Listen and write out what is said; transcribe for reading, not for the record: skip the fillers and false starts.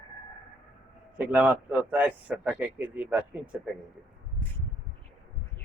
সেগুলা মাত্র 400 টাকা কেজি বা 300 টাকা কেজি।